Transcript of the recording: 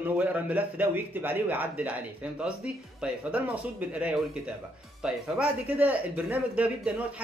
ان هو يقرا الملف ده ويكتب عليه ويعدل عليه، فهمت قصدي؟ طيب فده المقصود بالقرايه والكتابة. طيب فبعد كده البرنامج ده بيبدا ان هو.